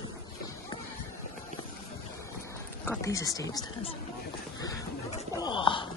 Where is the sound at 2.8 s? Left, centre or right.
Centre.